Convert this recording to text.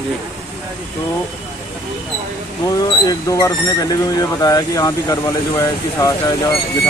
तो वो एक दो बार उसने पहले भी मुझे बताया कि यहाँ भी घर वाले जो है, इसकी सास है या।